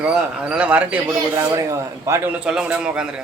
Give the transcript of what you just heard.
அதனால வரட்டியை போட்டு கொடுக்குறாங்க பாருங்க. பாட்டி ஒன்றும் சொல்ல முடியாமல் உட்காந்துருக்காங்க.